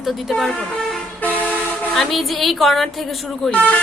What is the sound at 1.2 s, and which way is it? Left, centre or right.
Vehicle, left.